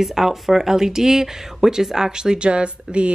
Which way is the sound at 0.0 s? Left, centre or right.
Centre.